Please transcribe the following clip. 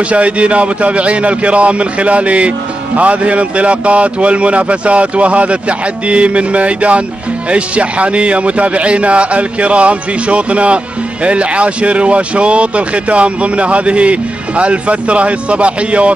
مشاهدينا متابعينا الكرام، من خلال هذه الانطلاقات والمنافسات وهذا التحدي من ميدان الشحانية، متابعينا الكرام في شوطنا العاشر وشوط الختام ضمن هذه الفترة الصباحية.